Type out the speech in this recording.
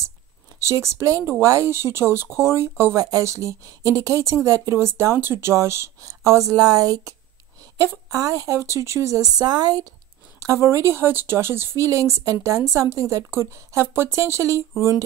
She explained why she chose Corey over Ashley, indicating that it was down to Josh. I was like, if I have to choose a side, I've already hurt Josh's feelings and done something that could have potentially ruined